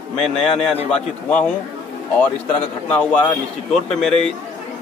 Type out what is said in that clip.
मैं नया नया निर्वाचित हुआ हूं और इस तरह का घटना हुआ है। निश्चित तौर पे मेरे